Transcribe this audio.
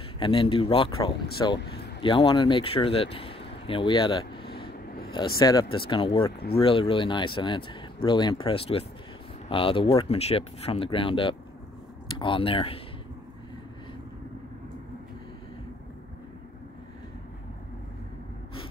and then do rock crawling. So yeah, I wanted to make sure that, you know, we had a setup that's going to work really, really nice, and I'm really impressed with the workmanship from the ground up on there.